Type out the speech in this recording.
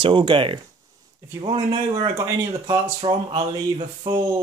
All go. If you want to know where I got any of the parts from, I'll leave a full